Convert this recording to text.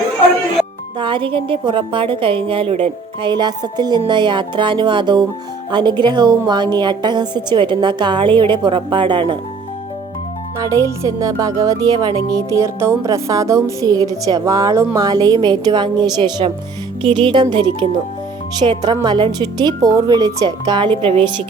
ദാരികന്റെ പുറപ്പാട് കഴിഞ്ഞാലുടൻ കൈലാസത്തിൽ നിന്ന് യാത്രാനുവാദവും അനുഗ്രഹവും വാങ്ങി അട്ടഹസിച്ചു വരുന്ന കാളിയുടെ പുറപ്പാടാണ്. നടയിൽ ചെന്ന് ഭഗവതിയെ വണങ്ങി തീർത്ഥവും പ്രസാദവും സ്വീകരിച്ച് വാളും മാലയും ഏറ്റുവാങ്ങിയ ശേഷം കിരീടം ധരിക്കുന്നു. ക്ഷേത്രം വലം ചുറ്റി പോർ വിളിച്ച് കാളി പ്രവേശിക്കുന്നു.